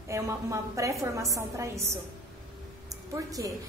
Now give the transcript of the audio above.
Uma pré-formação para isso. Por quê?